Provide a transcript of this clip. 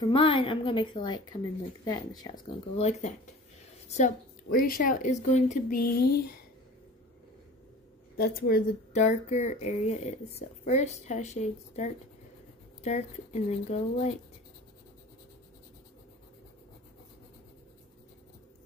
For mine, I'm going to make the light come in like that, and the shadow's going to go like that. So where your shadow is going to be, that's where the darker area is. So first, how shades start dark and then go light.